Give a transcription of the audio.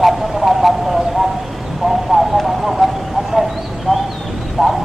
เทศบาลบางเตยครับกองฝ่ายเข้ามาร่วมครับเป็นครั้งแรกจริงๆครับ